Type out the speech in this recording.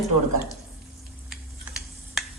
ഇട്ട് കൊടുക്കാം.